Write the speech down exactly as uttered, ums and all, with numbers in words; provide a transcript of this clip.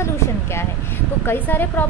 Solution क्या है। तो कई सारे प्रॉब्लम।